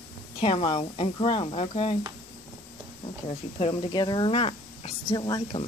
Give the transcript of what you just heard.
Camo and chrome, okay? I don't care if you put them together or not. I still like them.